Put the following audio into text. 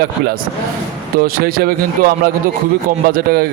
Lakh plus. তো সেই হিসাবে কিন্তু আমরা কিন্তু খুবই কম বাজেটে।